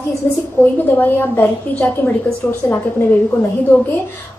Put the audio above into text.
इसमें से कोई भी दवाई आप डायरेक्टली जाके मेडिकल स्टोर से लाके अपने बेबी को नहीं दोगे।